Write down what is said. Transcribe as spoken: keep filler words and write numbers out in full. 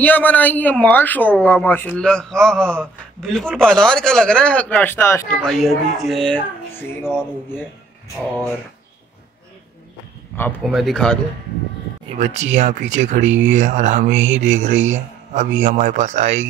बनाई है माशाअल्लाह माशाअल्लाह। हाँ हाँ बिल्कुल बाजार का लग रहा है रास्ता। तो भाई अभी जो है सीन ऑन हो गया और आपको मैं दिखा दूँ, ये बच्ची यहाँ पीछे खड़ी हुई है और हमें ही देख रही है, अभी हमारे पास आएगी।